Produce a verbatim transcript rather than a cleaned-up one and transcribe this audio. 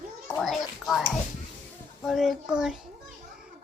꿀꿀 꿀꿀.